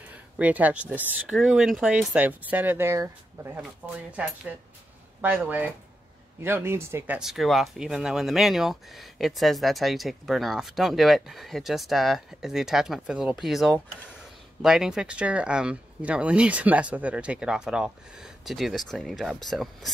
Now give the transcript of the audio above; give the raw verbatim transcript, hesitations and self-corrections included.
Reattach this screw in place. I've set it there, but I haven't fully attached it. By the way, you don't need to take that screw off, even though in the manual it says that's how you take the burner off. Don't do it. It just uh, is the attachment for the little Peezel lighting fixture. Um, you don't really need to mess with it or take it off at all to do this cleaning job. So.